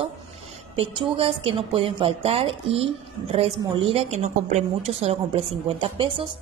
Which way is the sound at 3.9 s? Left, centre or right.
Right.